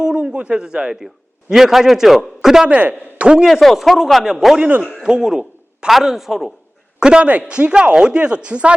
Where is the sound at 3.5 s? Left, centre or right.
Centre.